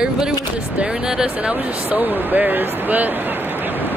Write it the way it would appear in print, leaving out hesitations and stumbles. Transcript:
Everybody was just staring at us and I was just so embarrassed, but.